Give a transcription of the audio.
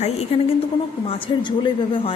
এখানে কিন্তু কোনো মাছের ঝোল এইভাবে হয়।